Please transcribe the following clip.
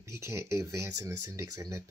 He can't advance in the syndics or nothing.